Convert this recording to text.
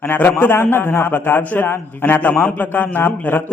રક્તદાનના ઘણા પ્રકાર છે અને આ તમામ પ્રકારના રક્ત.